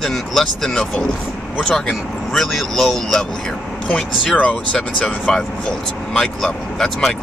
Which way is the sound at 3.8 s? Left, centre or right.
Centre.